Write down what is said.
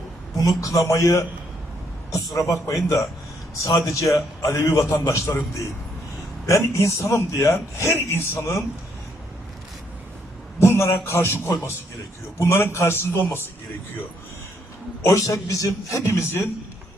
Bunu kınamayı kusura bakmayın da sadece Alevi vatandaşların değil, ben insanım diyen her insanın bunlara karşı koyması gerekiyor. Bunların karşısında olması gerekiyor. Oysa bizim hepimizin